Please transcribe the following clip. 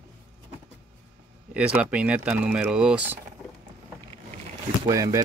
Es la peineta número 2. Y pueden ver.